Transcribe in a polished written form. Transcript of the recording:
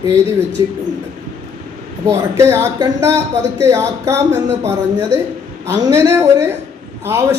എഴുതി വെച്ചിട്ടുണ്ട്. അപ്പോൾ ഉറക്കെയാക്കണ്ട, പതുക്കെയാക്കാം എന്ന് പറഞ്ഞത് അങ്ങനെ ഒരു ആവശ്യം.